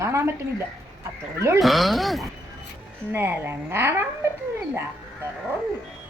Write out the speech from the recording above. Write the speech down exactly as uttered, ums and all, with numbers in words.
കാണാൻ പറ്റുന്നില്ല, അത്രയല്ലേ ഉള്ളൂ. നിലം കാണാൻ പറ്റുന്നില്ല, അത്രേ ഉള്ളൂ.